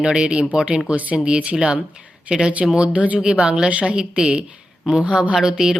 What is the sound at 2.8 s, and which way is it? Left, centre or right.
Speech, right.